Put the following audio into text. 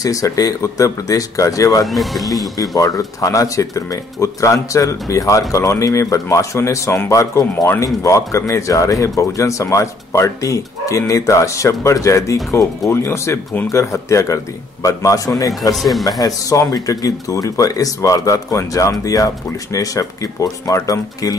से सटे उत्तर प्रदेश गाजियाबाद में दिल्ली यूपी बॉर्डर थाना क्षेत्र में उत्तरांचल बिहार कॉलोनी में बदमाशों ने सोमवार को मॉर्निंग वॉक करने जा रहे बहुजन समाज पार्टी के नेता शब्बर जैदी को गोलियों से भूनकर हत्या कर दी। बदमाशों ने घर से महज 100 मीटर की दूरी पर इस वारदात को अंजाम दिया। पुलिस ने शव की पोस्टमार्टम के